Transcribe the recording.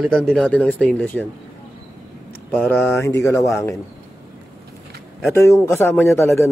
Palitan din natin ng stainless yan para hindi kalawangin. Ito yung kasama niya talaga.